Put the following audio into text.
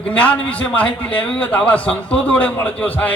જ્ઞાન વિશે માહિતી લેવી હોય તો આવા સંતો જોડે મળજો સાહેબ.